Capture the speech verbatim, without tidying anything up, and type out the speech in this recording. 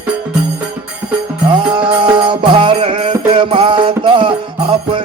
आ, भारत माता आप.